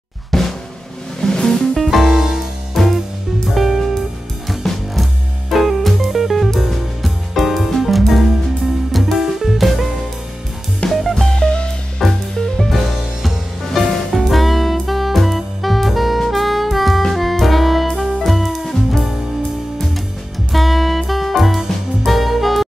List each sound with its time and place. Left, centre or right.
0.3 s drum: centre
1.2 s music: centre
1.8 s music: centre
2.8 s music: centre
10.9 s music: centre
11.3 s music: left
12.0 s music: centre
14.2 s saxophone: centre
17.1 s music: centre
20.5 s music: centre